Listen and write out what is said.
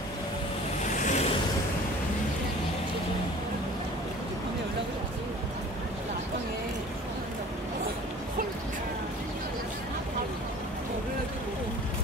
밤에 연락을 했지. 나 안방에 한다고. 그래가지고.